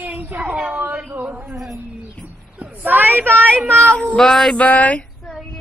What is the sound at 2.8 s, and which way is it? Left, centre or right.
Speech, right.